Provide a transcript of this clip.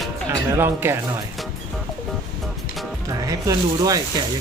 ไหนลองแกะหน่อย ไหนให้เพื่อนดูด้วยแกะยัง